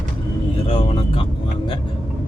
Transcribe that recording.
இரவு வணக்கம். வாங்க.